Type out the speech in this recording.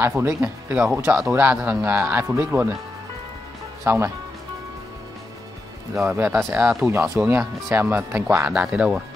iPhone X này, tức là hỗ trợ tối đa cho thằng iPhone X luôn này. Xong này. Rồi bây giờ ta sẽ thu nhỏ xuống nhá, xem thành quả đạt tới đâu rồi.